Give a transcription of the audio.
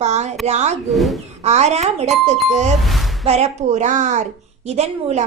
ராகு 6ஆம் இடத்துக்கு வரப்போறார். இதன் மூலம்.